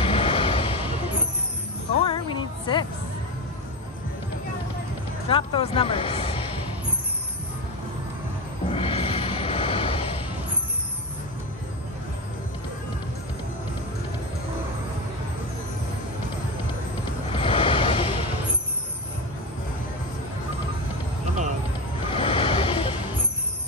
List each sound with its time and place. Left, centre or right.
0.0 s vehicle: centre
2.0 s music: centre
5.3 s speech: centre
8.7 s music: centre
17.3 s music: centre
22.1 s a sound: centre